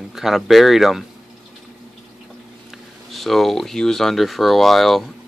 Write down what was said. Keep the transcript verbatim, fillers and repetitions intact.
Kind of buried him. So he was under for a while.